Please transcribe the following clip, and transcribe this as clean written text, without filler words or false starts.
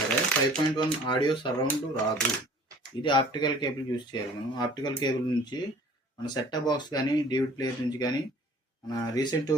5.1 audio surround రాదు. ఇది optical cable use చేయాలి మనం. ఆప్టికల్ కేబుల్ నుంచి మన సెట్టప్ బాక్స్ కానీ, డివిడి ప్లేయర్ నుంచి కానీ, మన రీసెంట్.